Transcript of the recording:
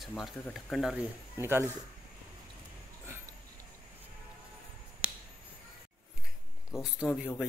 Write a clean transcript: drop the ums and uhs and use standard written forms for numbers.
अच्छा, मार्कर का ढक्कन डाल रही है, निकाल इसे। दोस्तों अभी हो गई।